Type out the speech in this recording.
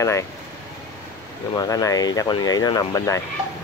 Cái này, nhưng mà cái này chắc mình nghĩ nó nằm bên này.